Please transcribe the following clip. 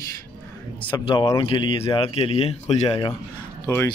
सब ज़वारों के लिए ज़ियारत के लिए खुल जाएगा। तो।